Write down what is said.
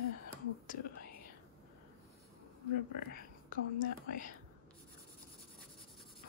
We'll do a river going that way.